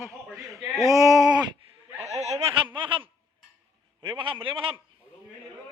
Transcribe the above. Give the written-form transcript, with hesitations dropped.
โอ้ย เอามาค้ำ มาค้ำ เรียกมาค้ำ เรียกมาค้ำ